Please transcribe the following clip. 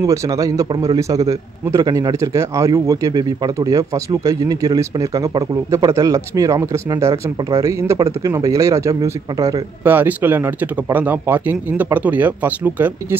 வெர்ஷனா தான் இந்த படமும் ரிலீஸ் ஆகுது. முத்திரக்கண்ணி நடிச்சிருக்க are you okay baby படத்துடைய ஃபர்ஸ்ட் லுக்கை இன்னைக்கு ரிலீஸ் பண்ணிருக்காங்க படக்குழு. இந்த படத்தை லட்சுமி ராமகிருஷ்ணன் டைரக்ஷன் பண்றாரு. இந்த படத்துக்கு நம்ம இளையராஜா மியூசிக் பண்றாரு. இப்போ ஹரிஷ் கல்யாண் நடிச்சிட்டு இருக்க படம் தான் பார்க்கிங். இந்த படத்துடைய ஃபர்ஸ்ட் லுக்கை.